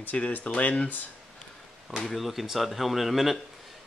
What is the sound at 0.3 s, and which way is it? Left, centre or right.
Speech, left.